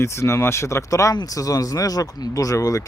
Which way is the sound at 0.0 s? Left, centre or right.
Left.